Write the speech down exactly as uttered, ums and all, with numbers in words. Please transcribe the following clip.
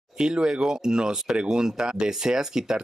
Y luego nos pregunta, ¿deseas quitar